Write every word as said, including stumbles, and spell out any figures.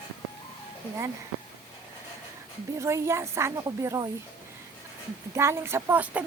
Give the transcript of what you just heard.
Ayan. Biroy yan. Sa ano ko biroy? Galing sa poste.